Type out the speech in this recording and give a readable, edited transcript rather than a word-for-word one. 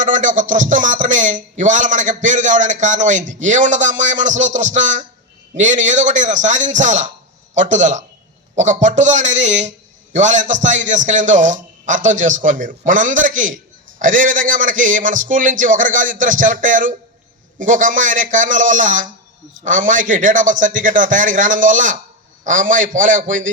ఉన్నటువంటి ఒక తృష్ణ మాత్రమే ఇవాళ మనకి పేరు తేవడానికి కారణమైంది. ఏమున్నది అమ్మాయి మనసులో తృష్ణ? నేను ఏదో ఒకటి సాధించాలా, పట్టుదల. ఒక పట్టుదల అనేది ఇవాళ ఎంత స్థాయికి తీసుకెళ్ళిందో అర్థం చేసుకోవాలి మీరు. మనందరికీ అదేవిధంగా మనకి మన స్కూల్ నుంచి ఒకరు కాదు ఇద్దరు సెలెక్ట్ అయ్యారు. ఇంకొక అమ్మాయి అనేక కారణాల వల్ల ఆ అమ్మాయికి date of birth certificate తయారీకి రానందువల్ల ఆ అమ్మాయి పోలేకపోయింది.